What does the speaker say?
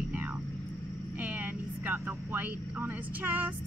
Now. And he's got the white on his chest.